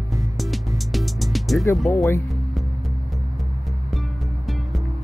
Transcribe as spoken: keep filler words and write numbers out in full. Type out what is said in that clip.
You're a good boy.